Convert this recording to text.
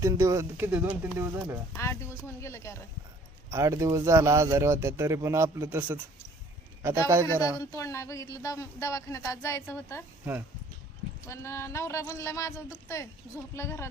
3 दिवस, किती, 2-3 दिवस झाले का? 8 दिवस होऊन गेलं की अरे. 8 दिवस झाला आजारी होत्या, तरी पण आपलं तसंच. आता काय करा? दवाखान्यात अजून तोंड नाही बघितलं. दवाखान्यात आज जायचं होतं. पण नवरा म्हणला माझं दुखतंय, झोपलं घरात.